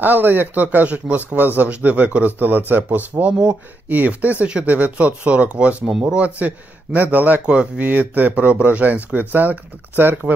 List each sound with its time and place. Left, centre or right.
0.0 s a man's voice: right
0.7 s a man's voice: right
5.9 s speech: centre
6.1 s a man's voice: right
7.4 s speech: right
7.8 s a man's voice: right
8.3 s a man's voice: right